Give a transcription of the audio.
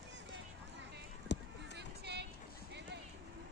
Dizini çek. Evet.